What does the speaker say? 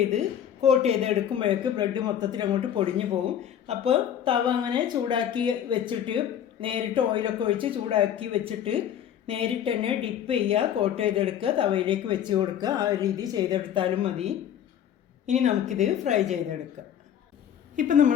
ഇത് coat ചെയ്തെടുക്കുമ്പോഴേക്ക് bread മൊത്തത്തിൽ അങ്ങോട്ട് പൊടിഞ്ഞു പോകും. അപ്പോൾ തവ അങ്ങനെ ചൂടാക്കി വെച്ചിട്ട് നേരിട്ട് ഓയിലൊക്കെ ഒഴിച്ച് ചൂടാക്കി വെച്ചിട്ട് നേരിട്ട് തന്നെ ഡിപ്പ് ചെയ്യുക, കോട്ട് ചെയ്തെടുക്കുക, തവയിലേക്ക് വെച്ച് കൊടുക്കുക. ആ ഒരു രീതി ചെയ്തെടുത്താലും മതി. ഇനി നമുക്കിത് ഫ്രൈ ചെയ്തെടുക്കാം. ഇപ്പം നമ്മൾ